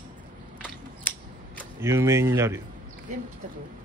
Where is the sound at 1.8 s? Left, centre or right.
Centre.